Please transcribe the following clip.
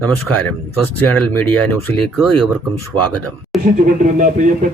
നമസ്കാരം, first channel media ന്യൂസിലേക്ക് ഏവർക്കും സ്വാഗതം. കൊണ്ടിരുന്ന പ്രിയപ്പെട്ട.